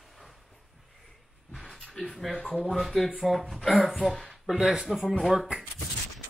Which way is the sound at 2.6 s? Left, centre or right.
Centre.